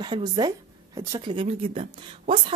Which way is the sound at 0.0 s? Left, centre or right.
Centre.